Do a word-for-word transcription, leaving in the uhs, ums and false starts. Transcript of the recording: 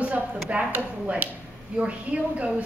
Up the back of the leg. Your heel goes.